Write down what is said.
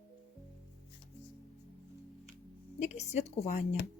Якесь святкування.